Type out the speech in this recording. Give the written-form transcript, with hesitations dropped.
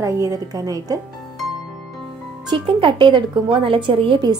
Fry ചെയ്തെടുക്കാനായിട്ട്. Chicken cut ചെയ്തെടുക്കുമ്പോൾ നല്ല ചെറിയ പീസ്.